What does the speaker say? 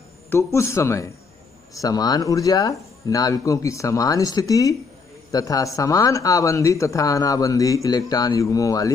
तो उस समय समान ऊर्जा, नाभिकों की समान स्थिति तथा समान आबंधी तथा अनाबंधी इलेक्ट्रॉन युग्मों वाली।